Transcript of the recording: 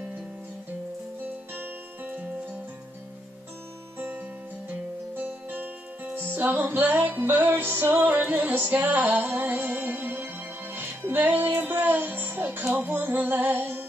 Saw a blackbird soaring in the sky. Barely a breath, I caught one last.